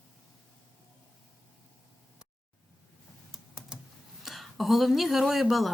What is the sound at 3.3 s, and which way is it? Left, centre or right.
Typing, centre.